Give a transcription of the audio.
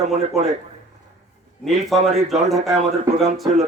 মনে পড়ে, নীলফামারীর জলঢাকায় আমাদের প্রোগ্রাম ছিল।